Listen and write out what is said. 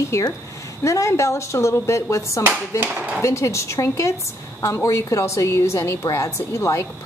Here. And then I embellished a little bit with some of the vintage trinkets, or you could also use any brads that you like.